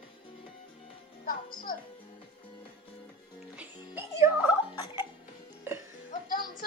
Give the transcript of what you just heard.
Dansar? Ja! Vart dansar?